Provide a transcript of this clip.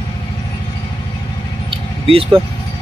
20 पर।